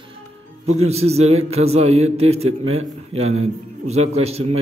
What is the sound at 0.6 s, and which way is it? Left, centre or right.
A man's voice, right.